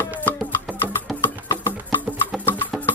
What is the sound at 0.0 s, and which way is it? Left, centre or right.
Music, left.